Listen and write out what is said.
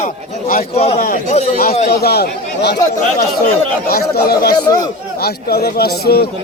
8000, 8000, 8500, 8500, 8500।